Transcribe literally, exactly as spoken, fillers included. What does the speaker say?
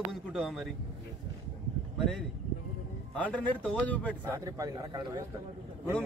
గుంజుకుంటావా మరి? మరేది ఆల్టర్నేట్ తొవ్వ చూపెట్టు సార్. రాత్రి పదిన్నర కరెంట్ వేస్తాను. ఇప్పుడు.